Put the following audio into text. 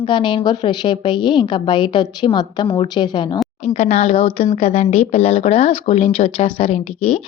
ఇంకా నేను కూడా ఫ్రెష్ అయిపోయి ఇంకా బయట వచ్చి మొత్తం ఊడ్చేసాను. ఇంకా 4 అవుతుంది కదండి, పిల్లలు కూడా స్కూల్ నుంచి వచ్చేస్తారు ఇంటికి.